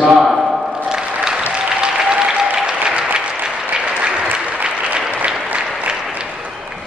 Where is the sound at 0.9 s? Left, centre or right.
Centre.